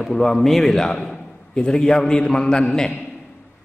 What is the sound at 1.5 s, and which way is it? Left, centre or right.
Mantra, centre.